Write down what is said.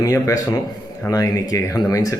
பேசணும். ஆனால் இன்றைக்கி அந்த மைண்ட் செட்.